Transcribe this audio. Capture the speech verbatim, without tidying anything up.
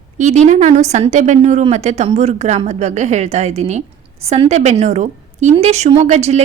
ಈ ದಿನ ನಾನು ಸಂತೆಬೆನ್ನೂರು ಮತ್ತು ತಂಬೂರು ಗ್ರಾಮದ ಬಗ್ಗೆ ಹೇಳ್ತಾ ಇದ್ದೀನಿ. ಸಂತೆಬೆನ್ನೂರು ಹಿಂದೆ ಶಿವಮೊಗ್ಗ ಜಿಲ್ಲೆ.